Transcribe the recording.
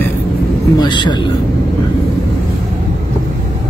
माशाअल्लाह।